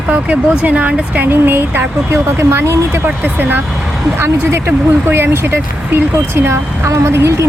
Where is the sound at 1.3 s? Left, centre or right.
Right.